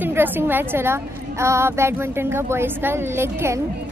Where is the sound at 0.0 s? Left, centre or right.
Centre.